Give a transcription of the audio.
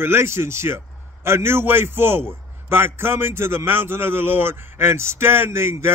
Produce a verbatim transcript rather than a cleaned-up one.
Relationship, a new way forward by coming to the mountain of the Lord and standing there.